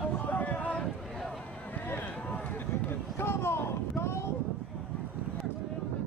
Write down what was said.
Come on, Joe!